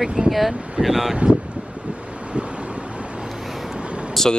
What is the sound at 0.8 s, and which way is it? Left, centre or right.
Speech, centre.